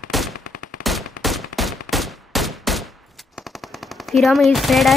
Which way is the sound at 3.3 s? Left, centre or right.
Centre.